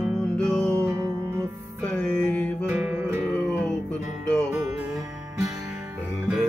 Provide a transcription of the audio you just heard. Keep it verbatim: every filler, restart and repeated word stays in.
Do 'em a favor, open the door. Let